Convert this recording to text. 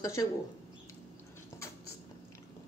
Chegou.